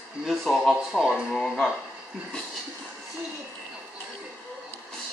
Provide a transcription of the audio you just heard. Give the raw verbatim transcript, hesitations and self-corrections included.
你的手好臭，你闻闻看。